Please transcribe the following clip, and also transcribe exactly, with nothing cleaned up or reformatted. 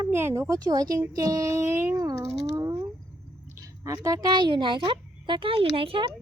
เนี่ยหนูเขาสวยจริงๆอากาก้าอยู่ไหนครับกาก้าอยู่ไหนครับ